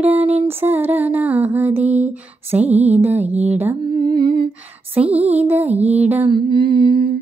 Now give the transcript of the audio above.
சரணாகதி செய்த இடம், செய்த இடம்.